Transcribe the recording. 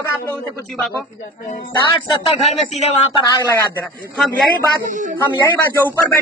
आप लोगों से कुछ युवा को 60-70 घर में सीधे वहाँ पर आग लगा देना। हम यही बात जो ऊपर बैठे।